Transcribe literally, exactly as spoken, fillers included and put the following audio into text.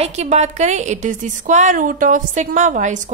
की बात करें, it is the square root of sigma y square.